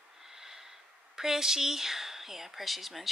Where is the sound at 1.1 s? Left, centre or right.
Centre.